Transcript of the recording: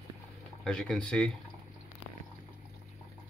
As you can see.